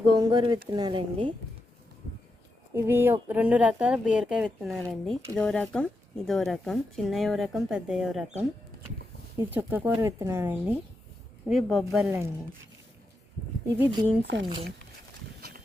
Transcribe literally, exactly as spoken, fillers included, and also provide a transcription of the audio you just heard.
గోంగూర విత్తనాలండి. ఇవి రెండు రకాల బీరకాయ విత్తనాలండి. ఇదో రకం, ఇదో రకం, చిన్నయో రకం, పెద్దయో రకం. ఇవి చుక్కకూర విత్తనాలండి. ఇవి బొబ్బర్లండి. ఇవి బీన్స్ అండి.